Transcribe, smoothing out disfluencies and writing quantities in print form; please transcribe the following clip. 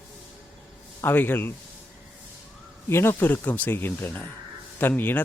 அவைகள் இனப்பெருக்கம் செய்கின்றன. தன் இன.